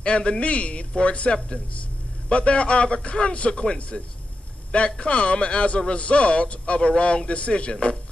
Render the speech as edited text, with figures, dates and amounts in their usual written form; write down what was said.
and the need for acceptance. But there are the consequences that come as a result of a wrong decision.